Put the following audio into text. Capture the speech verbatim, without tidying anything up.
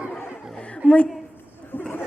Моя.